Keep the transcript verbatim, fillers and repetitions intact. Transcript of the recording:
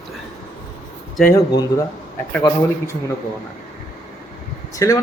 যাই হোক বন্ধুরা, একটা কথা বলি, কিছু মনে করো না। ছেলে।